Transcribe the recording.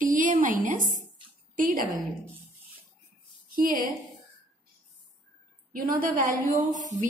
TA minus TW. Here you know the value of V.